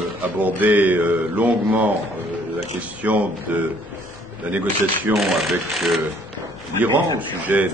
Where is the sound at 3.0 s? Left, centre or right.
Right.